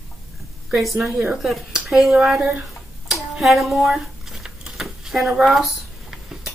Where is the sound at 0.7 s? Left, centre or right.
Centre.